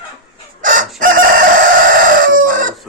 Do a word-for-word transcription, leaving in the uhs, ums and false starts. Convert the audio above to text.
ইনশাল্লাহ ভালো।